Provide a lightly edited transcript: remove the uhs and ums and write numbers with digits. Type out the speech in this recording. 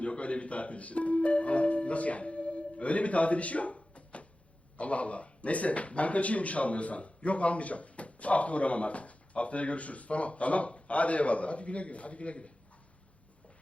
Yok öyle bir tatil işi. Aa, nasıl yani? Öyle bir tatil işi yok. Allah Allah. Neyse ben kaçayım, bir şey almıyorsan. Yok, almayacağım. Bu hafta uğramam artık. Haftaya görüşürüz. Tamam. Tamam. Hadi eyvallah. Hadi güle güle, hadi güle güle.